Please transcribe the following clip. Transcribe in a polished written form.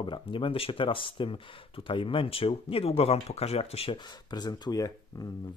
Dobra, nie będę się teraz z tym tutaj męczył. Niedługo Wam pokażę, jak to się prezentuje.